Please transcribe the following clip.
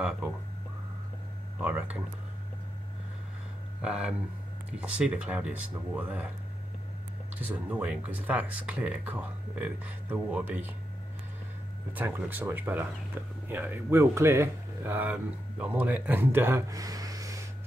Purple, I reckon. You can see the cloudiness in the water there. Just annoying, because if that's clear, God, the water will be, the tank looks so much better. But, you know, it will clear. I'm on it, and.